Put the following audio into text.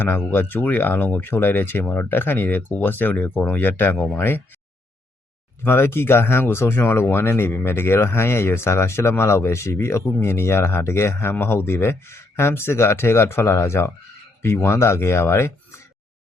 န္ဓာကိုယ်ကကြိုးတွေအားလုံးကိုဖြုတ်လိုက်တဲ့ချိန်မှာတော့တိုက်ခိုက်နေတဲ့ကိုဝက်စက်တွေအကုန်လုံးရပ်တန့်ကုန်ပါတယ်။ဒီမှာပဲကီကဟန်ကိုဆုံးရှုံးရလို့ဝမ်းနေနေပေမဲ့တကယ်တော့ဟန်ရဲ့ရွယ်စားကရှစ်လက်မလောက်ပဲရှိပြီးအခုမြင်နေရတာဟာတကယ်ဟန်မဟုတ်သေးပဲဟမ်စစ်ကအထဲကထွက်လာတာကြောင့်ဘီဝမ်းသာခဲ့ရပါတယ်။